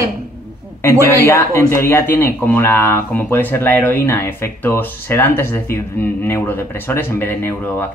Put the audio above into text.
En teoría tiene, como puede ser la heroína, efectos sedantes, es decir, neurodepresores en vez de neuroactivos.